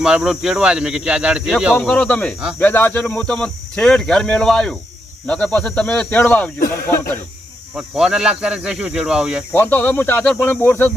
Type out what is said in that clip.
મારે બધું તેડવા જ મેં કે ચાર દાડે તેડી આવું. એક કામ કરો તમે, હા? 2 દાડા છે એટલે હું તમને ઠેઠ ઘેર મેળવા આવ્યું, નકર પછી તમે તેડવા આવજો મને ફોન કરી. પણ ફોન જ લાગતા નથી, શું તેડવા આવું યાર? ફોન તો હવે હું ચાર્જર પણ બોર છે.